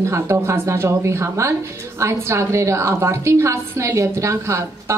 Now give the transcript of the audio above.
Գնահատող հանձնաժողովի համար այդ ծրագրերը ավարտին հասցնել եւ դրանք։